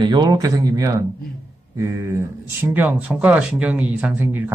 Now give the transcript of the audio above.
요렇게 생기면 그 신경, 손가락 신경이 이상 생길.